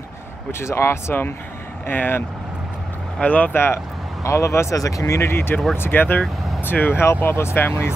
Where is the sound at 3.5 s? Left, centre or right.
Left.